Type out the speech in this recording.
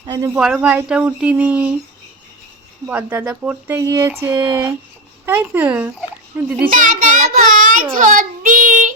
বড় ভাইটা উঠিনি, বড়দাদা পড়তে গিয়েছে, তাই তো? দিদির সঙ্গে খেলা করছো? সর্দি।